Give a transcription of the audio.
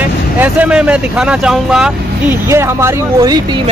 ऐसे में मैं दिखाना चाहूँगा कि ये हमारी वही टीम।